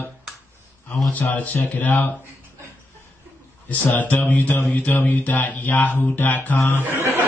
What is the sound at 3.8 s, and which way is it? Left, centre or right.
Speech, left.